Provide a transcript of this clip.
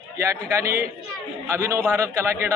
या ठिकाणी अभिनव भारत कला क्रीडा.